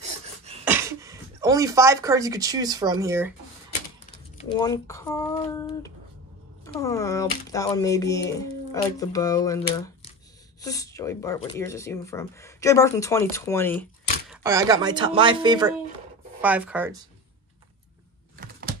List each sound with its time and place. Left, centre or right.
0.0 s a sound: centre
0.7 s speech: centre
4.4 s speech: centre
14.3 s speech: centre